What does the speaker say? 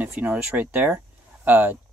If you notice right there,